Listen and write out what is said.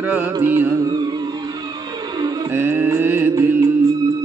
दिया। ऐ दिल।